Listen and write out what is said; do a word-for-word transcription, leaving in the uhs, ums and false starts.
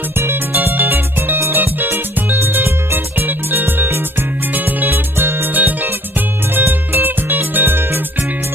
(no speech)